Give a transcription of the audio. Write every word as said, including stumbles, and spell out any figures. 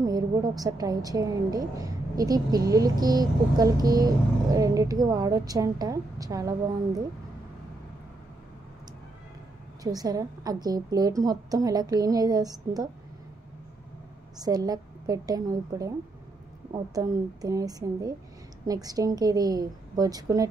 మీరు కూడా ఒకసారి ట్రై చేయండి. ఇది పిల్లులకి కుక్కలకి రెండింటికి వాడొచ్చంట, చాలా బాగుంది. చూసారా ఆ గే ప్లేట్ మొత్తం ఎలా క్లీన్ చేసేస్తుందో. సెల్లక్ పెట్టాను ఇప్పుడే, మొత్తం తినేసింది. నెక్స్ట్ ఇంక ఇది బొచ్చుకునే.